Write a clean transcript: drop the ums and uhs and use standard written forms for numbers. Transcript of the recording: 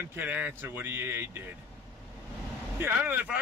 Can answer what EA did. Yeah, I don't know if I.